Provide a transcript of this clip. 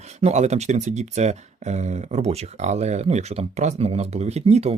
Ну, але там 14 діб це робочих. Але, ну, якщо там ну, у нас були вихідні, то.